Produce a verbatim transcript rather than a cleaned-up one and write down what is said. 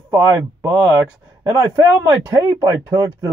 Five bucks. And I found my tape I took to